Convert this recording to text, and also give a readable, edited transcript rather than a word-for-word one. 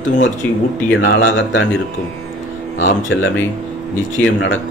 புத்துணர்ச்சி ஊட்டிய நாளாகத்தான் இருக்கும். ஆம் செல்லமே, நிச்சயம் நடக்கும்.